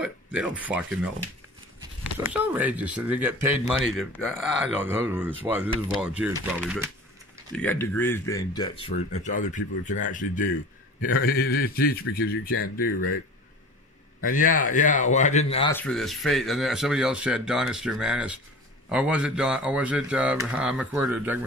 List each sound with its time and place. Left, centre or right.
0.0 s speech: centre
2.1 s speech: centre; by 13.1 s left
14.2 s speech: left
15.7 s speech: centre